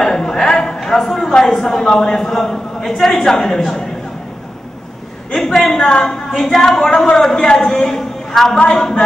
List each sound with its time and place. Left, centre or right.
0.0 s a sound: centre
1.5 s speech: centre
5.3 s speech: centre
5.7 s speech: centre
6.3 s a man's voice: centre